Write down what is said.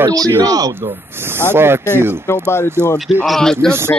Fuck you. Out, though. Fuck you. Nobody doing business with this man.